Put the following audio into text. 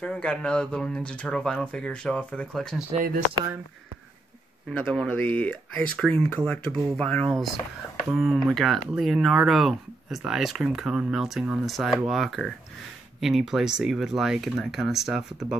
We got another little Ninja Turtle vinyl figure to show off for the collection today. This time, another one of the ice cream collectible vinyls. Boom, we got Leonardo as the ice cream cone melting on the sidewalk or any place that you would like and that kind of stuff with the bubble.